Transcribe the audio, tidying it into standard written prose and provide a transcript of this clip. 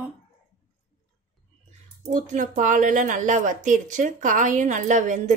ஊற்றின பாலெல்லாம் நல்லா வத்திருச்சு, காயும் நல்லா வெந்து.